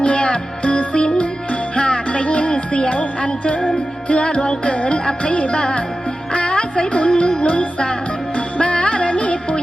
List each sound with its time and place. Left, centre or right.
0.0 s music: left
4.7 s music: left